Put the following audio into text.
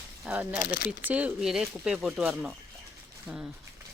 அதை பிச்சு வீடே குப்பையை போட்டு வரணும். ஆ.